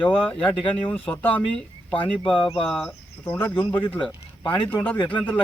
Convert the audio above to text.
जेव्हा या ठिकाणी येऊन स्वतः आम्ही पाणी तोंडात घेऊन बघितलं, पाणी तोंडात घेतल्यानंतर.